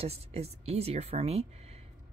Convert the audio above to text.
Just is easier for me.